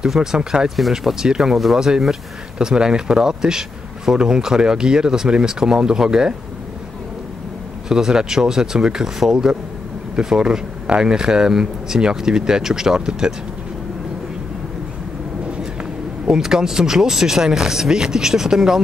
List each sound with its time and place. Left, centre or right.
0.1 s speech: centre
0.7 s speech: centre
1.2 s speech: centre
7.9 s speech: centre
16.3 s speech: centre